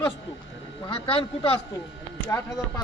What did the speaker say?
नसतो. मग हा कान कुठं असतो? 8500.